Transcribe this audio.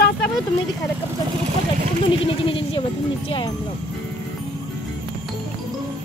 रास्ता में तुमने दिखाया था कब सबसे ऊपर जाके, तुम तो नीचे नीचे नीचे नीचे, तुम नीचे आए हम लोग।